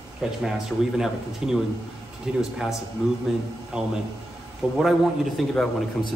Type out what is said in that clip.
Catch Master. We even have a continuous passive movement element. But what I want you to think about when it comes to